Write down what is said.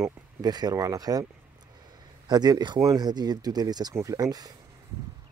بخير وعلى خير. هذه الاخوان، هذه هي الدودة اللي تتكون في الأنف.